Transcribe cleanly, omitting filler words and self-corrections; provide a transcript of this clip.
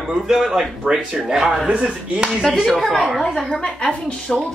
Move though, it like breaks your neck. All right, this is easy so far. That didn't hurt my legs, I hurt my effing shoulder.